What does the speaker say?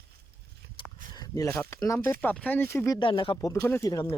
นี่แหละครับนำไปปรับใช้ในชีวิตได้นะครับ ผมเป็นคนจังซี่นะครับเนี่ย